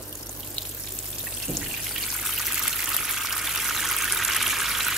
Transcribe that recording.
(no speech)